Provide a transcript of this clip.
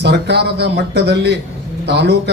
ಸರ್ಕಾರದ ಮಟ್ಟದಲ್ಲಿ ತಾಲೂಕಾ.